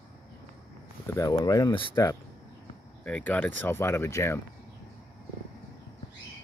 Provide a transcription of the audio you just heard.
Look at that one right on the step. And it got itself out of a jam.